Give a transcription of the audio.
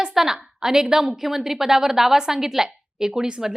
असताना अनेकदा मुख्यमंत्री पदावर दावा सांगितलाय. 19 मधल्या.